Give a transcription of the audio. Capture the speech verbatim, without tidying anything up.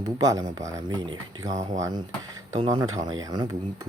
ဘူးပါလည်းမပါလည်းမေ့နေပြီ။ဒီကောင်ဟိုကသုံးသောင်းနှစ်ထောင်လည်းရမှာနော်ဘူး။